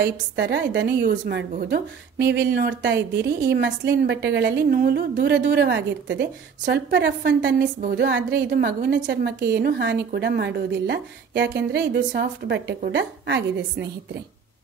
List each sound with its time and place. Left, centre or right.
0.0 s a woman's voice: right